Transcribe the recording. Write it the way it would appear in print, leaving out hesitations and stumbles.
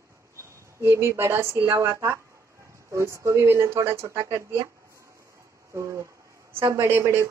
ये भी बड़ा सिला हुआ था तो इसको भी मैंने थोड़ा छोटा कर दिया। तो सब बड़े बड़े।